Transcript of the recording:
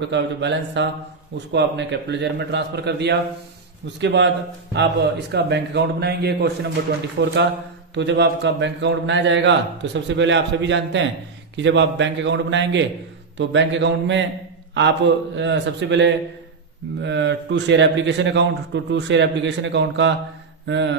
का जो बैलेंस था उसको आपने कैपिटल रिजर्व में ट्रांसफर कर दिया। उसके बाद आप इसका बैंक अकाउंट बनाएंगे क्वेश्चन नंबर 24 का। तो जब आपका बैंक अकाउंट बनाया जाएगा तो सबसे पहले आप सभी जानते हैं कि जब आप बैंक अकाउंट बनाएंगे तो बैंक अकाउंट में आप सबसे पहले to share application account, to share application account का।